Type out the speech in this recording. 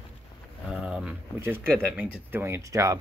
Which is good. That means it's doing its job.